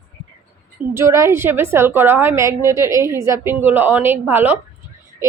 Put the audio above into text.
জোড়া হিসেবে সেল করা হয়। ম্যাগনেটের এই হিজাব পিনগুলো অনেক ভালো।